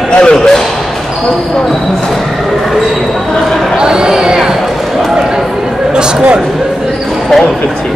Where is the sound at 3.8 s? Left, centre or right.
Centre.